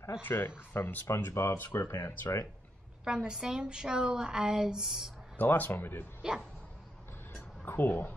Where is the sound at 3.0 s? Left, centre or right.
Centre.